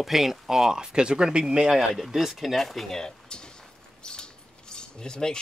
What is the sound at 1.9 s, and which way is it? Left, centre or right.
Speech, centre.